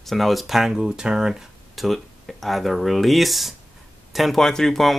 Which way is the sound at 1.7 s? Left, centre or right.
Centre.